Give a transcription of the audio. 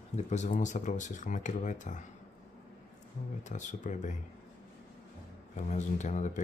Depois eu vou mostrar pra vocês como é que ele vai estar. Vai estar super bem. Pelo menos não tem nada.